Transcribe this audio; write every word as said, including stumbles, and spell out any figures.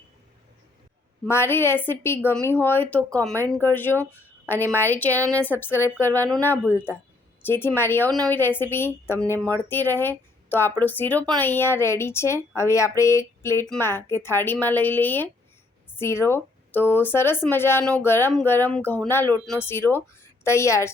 મારી રેસીપી ગમી હોય તો કોમેન્ટ કરજો અને મારી ચેનલને સબસ્ક્રાઈબ કરવાનું ના ભૂલતા, જેથી મારી અવનવી રેસીપી તમને મળતી રહે. તો આપણો શીરો પણ અહીંયા રેડી છે. હવે આપણે એક પ્લેટમાં કે થાળીમાં લઈ લઈએ શીરો. તો સરસ મજાનો ગરમ ગરમ ઘઉંના લોટનો શીરો તૈયાર.